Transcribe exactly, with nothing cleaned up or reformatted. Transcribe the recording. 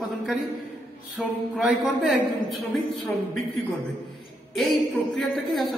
উৎপাদনকারী শ্রম ক্রয় করবে, একজন শ্রমিক শ্রম বিক্রি করবে। এই প্রক্রিয়াটাকেই।